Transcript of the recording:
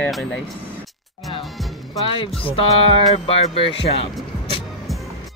Sterilize. Now, 5-star barbershop.